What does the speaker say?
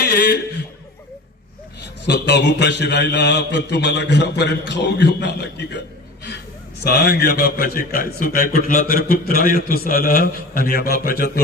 स्वतः उपाशी राहिला, पण तुम्हाला घरापर्यंत खाऊ घेऊन आला की ग. सांग, या बापाची काय चूक आहे? कुठला तर कुत्रा येतो साला आणि या बापाच्या.